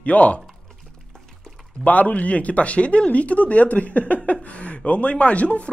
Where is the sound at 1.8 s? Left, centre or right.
Left.